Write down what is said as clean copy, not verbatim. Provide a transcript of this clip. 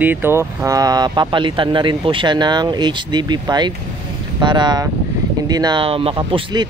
Dito, papalitan na rin po siya ng HDB pipe para hindi na makapuslit.